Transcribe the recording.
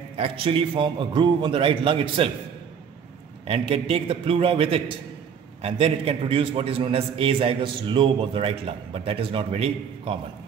Actually form a groove on the right lung itself and can take the pleura with it, and then it can produce what is known as azygous lobe of the right lung, but that is not very common.